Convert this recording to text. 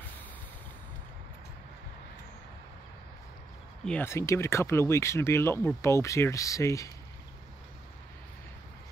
Yeah, I think give it a couple of weeks and there'll be a lot more bulbs here to see.